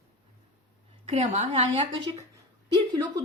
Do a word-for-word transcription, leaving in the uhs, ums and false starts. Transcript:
krema, yani yaklaşık bir kilo puding.